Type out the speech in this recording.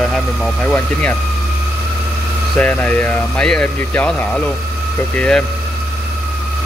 211 hải quan chính ngạch. Xe này máy êm như chó thở luôn, cực kỳ êm.